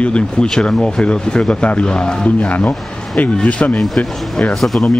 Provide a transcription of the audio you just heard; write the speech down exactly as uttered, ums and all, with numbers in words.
In cui c'era il nuovo feudatario a Dugnano e quindi giustamente era stato nominato.